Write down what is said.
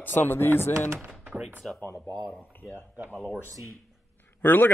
Some of these in. Great stuff on the bottom. Yeah, got my lower seat. We were looking.